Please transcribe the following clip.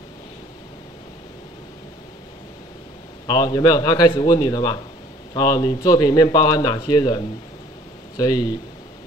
好，有没有？他开始问你了嘛？哦，你作品里面包含哪些人？所以。